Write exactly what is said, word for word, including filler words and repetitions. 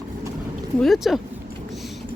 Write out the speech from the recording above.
বুঝেছ?